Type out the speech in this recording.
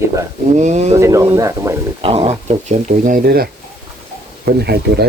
คิดว่า ตัวเส้นนอกหน้าทำไมมัน เอาเจ้าเขียนตัวใหญ่ได้เด้อเพิ่นให้ตัวใด